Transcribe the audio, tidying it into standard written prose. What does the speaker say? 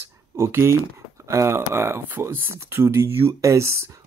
okay, to the U.S.